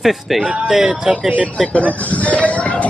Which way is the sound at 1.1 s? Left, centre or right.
Centre.